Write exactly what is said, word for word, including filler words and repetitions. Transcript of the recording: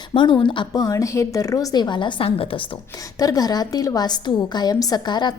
म्हणून आपण हे दररोज देवाला सांगत असतो. तर घरातील वास्तू कायम सकारात्मक.